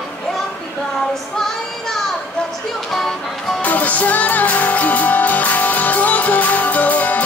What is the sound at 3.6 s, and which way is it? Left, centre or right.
Music, left.